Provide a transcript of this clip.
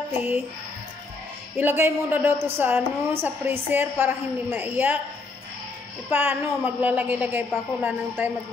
Ilagay mo na daw to sa ano, sa freezer para hindi maiyak. E paano, maglalagay-lagay pa ako, wala nang time.